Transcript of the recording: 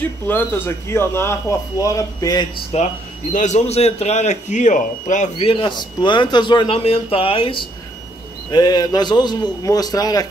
De plantas aqui, ó, na Aquaflora Pets, tá? E nós vamos entrar aqui, ó, para ver as plantas ornamentais. Nós vamos mostrar aqui.